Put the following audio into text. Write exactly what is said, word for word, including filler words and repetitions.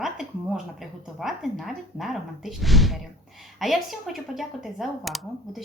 Салатик можна приготувати навіть на романтичну вечерю. А я всім хочу подякувати за увагу. Буду